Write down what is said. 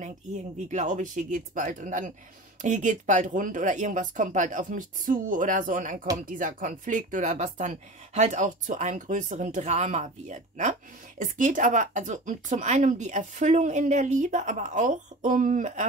Denkt, irgendwie glaube ich, hier geht's bald und dann hier geht's bald rund oder irgendwas kommt bald auf mich zu oder so und dann kommt dieser Konflikt oder was dann halt auch zu einem größeren Drama wird. Ne? Es geht aber also zum einen um die Erfüllung in der Liebe, aber auch um